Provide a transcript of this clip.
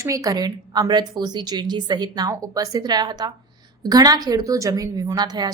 કરેણ, અમૃત FOSSEE ચેન્જી સહિતનાઓ ઉપસ્થિત રહ્યા હતા. ઘણા ખેડૂતો જમીન વિહોણા થયા.